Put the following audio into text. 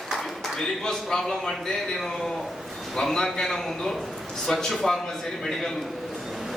Varicose problem అంటే నేను రంజాన్ కైనా ముందు స్వచ్ఛ ఫార్మసీ అని మెడికల్.